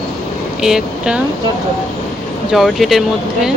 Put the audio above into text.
এই একটা জর্জেটের মধ্যে।